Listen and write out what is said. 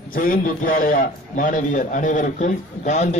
ஜெயின் வித்யாலயா மாணவியர் அனைவருக்கும் காந்தி.